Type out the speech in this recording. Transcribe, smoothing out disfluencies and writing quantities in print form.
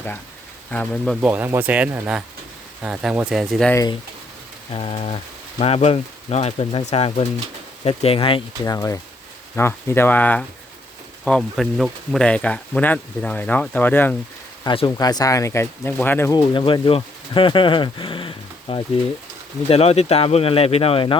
ກະມັນບອກทางบ่แสนຫັ້นນະ ທາງบ่แสนสิได้มาเบิ่งเนาะ ให้เพิ่นทางช่างเพิ่นจัดแจงให้พี่น้องเอ้ยเนาะ มีแต่ว่าพร้อมเพิ่นยกมื้อใดกะมื้อนั้นพี่น้องเอ้ยเนาะ แต่ว่าเรื่องค่าซุ่มค่าช่างนี่ก็ยังบ่ทันได้ฮู้นำเพิ่นอยู่ ว่าสิมีแต่รอติดตามเบิ่งกันแหละพี่น้องเอ้ยเนาะ